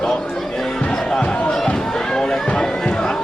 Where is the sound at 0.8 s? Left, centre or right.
Left.